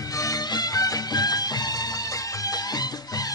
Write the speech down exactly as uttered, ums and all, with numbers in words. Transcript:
(no speech)